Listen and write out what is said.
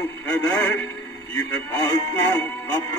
Że deszcz i że walcz.